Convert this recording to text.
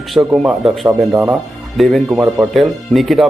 શિક્ષકોમાં Dakshaben Rana, દેવેનકુમાર Patel, Nikita.